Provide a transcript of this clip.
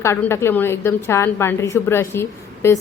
काढून टाकल्यामुळे एकदम छान पांढरी शुभ्र अशी पेस्ट.